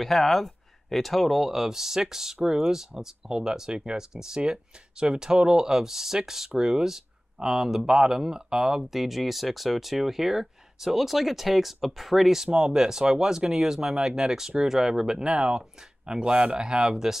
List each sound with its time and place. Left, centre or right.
0.0 s speech: centre
15.3 s speech: right